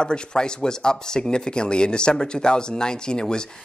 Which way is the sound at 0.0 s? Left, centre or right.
Centre.